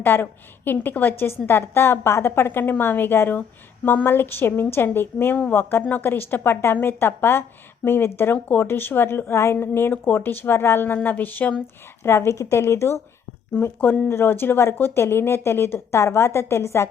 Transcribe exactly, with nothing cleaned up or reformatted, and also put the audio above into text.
ఉంటారు. ఇంటికి వచ్చేసిన తర్వాత బాధపడకండి మామయ్య గారు, మమ్మల్ని క్షమించండి, మేము ఒకరినొకరు ఇష్టపడ్డామే తప్ప మేమిద్దరం కోటీశ్వర్లు, ఆయన నేను కోటీశ్వరాలనన్న విషయం రవికి తెలీదు, కొన్ని రోజుల వరకు తెలియనే తెలీదు. తర్వాత తెలిసాక.